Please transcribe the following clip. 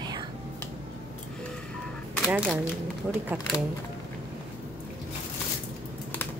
짜잔, 후리카케.